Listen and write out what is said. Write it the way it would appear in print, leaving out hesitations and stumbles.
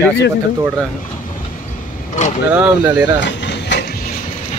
यहाँ से पत्थर तोड़ रहा है, आराम ना ले रहा।